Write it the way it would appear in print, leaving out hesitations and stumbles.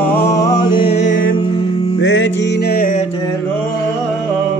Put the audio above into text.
Pe tine te.